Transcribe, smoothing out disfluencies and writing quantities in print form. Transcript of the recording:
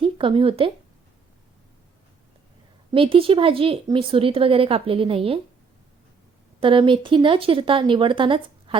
कमी होते. मेथीची भाजी मी सुरीत वगैरे कापलेली नाहीये, तर मेथी न चिरता निवडतानाच.